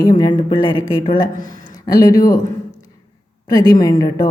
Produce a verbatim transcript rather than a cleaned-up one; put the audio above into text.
രണ്ട് പിള്ളേരൊക്കെ ആയിട്ടുള്ള നല്ലൊരു പ്രതിമയുണ്ട് കേട്ടോ.